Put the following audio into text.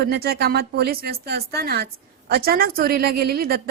शोधण्याच्या कामात पोलीस व्यस्त असतानाच अचानक चोरीला गेलेली दत्ता.